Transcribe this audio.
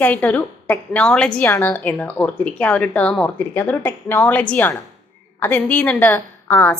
ആയിട്ടൊരു ടെക്നോളജിയാണ് എന്ന് ഓർത്തിരിക്കുക. ആ ഒരു ടേം ഓർത്തിരിക്കുക. അതൊരു ടെക്നോളജിയാണ്. അതെന്ത് ചെയ്യുന്നുണ്ട്?